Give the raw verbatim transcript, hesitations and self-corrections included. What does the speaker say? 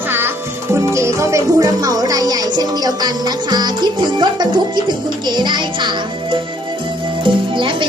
คะคุณเก๋ก็เป็นผู้รับเหมารายใหญ่เช่นเดียวกันนะคะ คิดถึงรถบรรทุกคิดถึงคุณเก๋ได้ค่ะ และเป็น